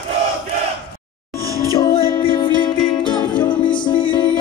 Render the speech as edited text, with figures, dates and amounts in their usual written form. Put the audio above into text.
Πιο επιβλητικό, πιο μυστηριακό.